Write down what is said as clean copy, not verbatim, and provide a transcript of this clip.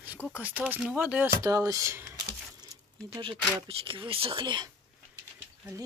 Сколько осталось? Ну, воды осталось. И даже тряпочки высохли.